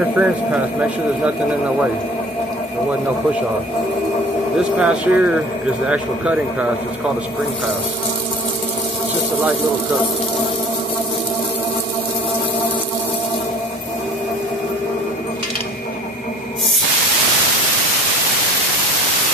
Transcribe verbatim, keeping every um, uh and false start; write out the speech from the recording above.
Interference pass, make sure there's nothing in the way. There wasn't no push off. This pass here is the actual cutting pass. It's called a spring pass. It's just a light little cut.